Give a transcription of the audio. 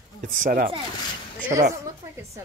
It's set up. Shut up. It doesn't look like it's set.